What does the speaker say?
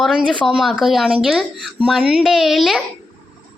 Orange form ആക്കുകയാണെങ്കിൽ മണ്ടേൽ.